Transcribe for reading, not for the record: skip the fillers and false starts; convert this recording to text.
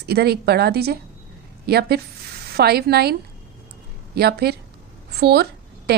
इधर एक बढ़ा दीजिए, या फिर 5 9, या फिर 4 10।